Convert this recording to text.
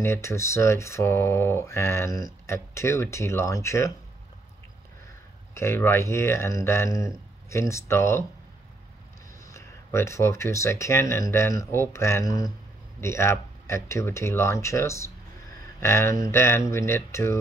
Need to search for an activity launcher. Okay, right here, and then install. Wait for a few seconds and then open the app activity launchers, and then we need to